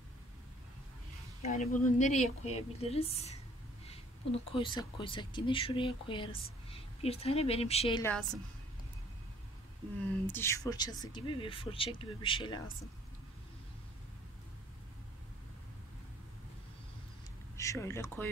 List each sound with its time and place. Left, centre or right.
1.4 s speech: centre
10.2 s speech: centre
17.6 s speech: centre